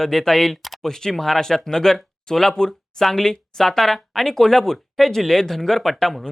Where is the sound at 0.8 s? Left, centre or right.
Centre.